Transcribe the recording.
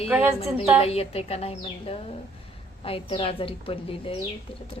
कशाची चिंता? हिला येतंय का नाही म्हणलं. आई तर आजारी पडलेलं आहे, तिला तर.